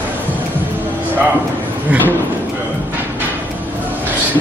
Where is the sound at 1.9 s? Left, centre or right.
Centre.